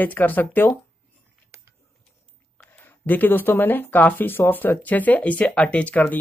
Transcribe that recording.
कर सकते हो। देखिए दोस्तों मैंने काफी सॉफ्ट अच्छे से इसे अटैच कर दिया।